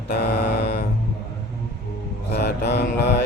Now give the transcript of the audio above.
ตา สัตว์ทั้งหลาย